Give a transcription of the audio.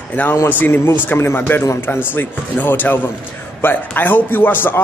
And I don't want to see any moose coming in my bedroom. I'm trying to sleep in the hotel room. But I hope you watch the